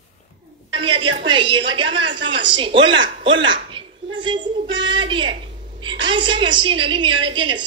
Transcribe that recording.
Yɛde akɔ ayie no, ɔde ama ansa machine. Ola, ola. Na sɛ paa deɛ, ansa machine na me nua no de ne.